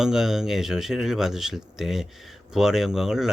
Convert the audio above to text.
요단강에서 세례를 받으실 때 부활의 영광을